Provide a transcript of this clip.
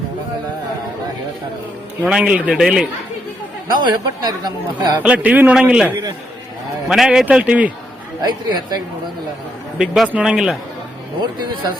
ನೋಡಂಗಿಲ್ಲ daily. ನಾವು ಹೆಬ್ಬಟ್ನಾಗ ನಮ್ಮ. ಅಲ್ಲ, ಟಿವಿ ನೋಡಂಗಿಲ್ಲ? ಮನ್ಯಾಗ ಐತಲ್ಲ ಟಿವಿ? ಐತ್ರಿ, ಹೆಚ್ಚಾಗಿ ನೋಡಂಗಿಲ್ಲ ನಾವು. Big boss ನೋಡಂಗಿಲ್ಲ? ನೋಡ್ತೀವಿ.